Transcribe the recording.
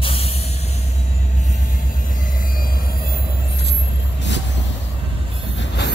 (no speech)